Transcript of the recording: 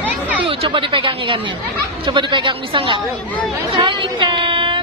Tuh, coba dipegang ikannya. Coba dipegang, bisa nggak? Hai ikan.